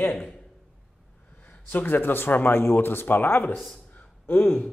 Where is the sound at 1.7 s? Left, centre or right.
Left.